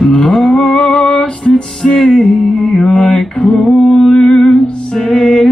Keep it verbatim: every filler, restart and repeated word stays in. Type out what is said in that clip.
Lost at sea like old.